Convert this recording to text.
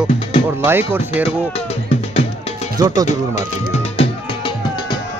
और लाइक और शेयर को जोटो जरूर मार दीजिए।